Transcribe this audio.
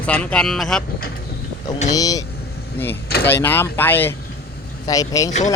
สันกันนะครับ ตรงนี้ นี่ใส่น้ำไป ใส่แผงโซล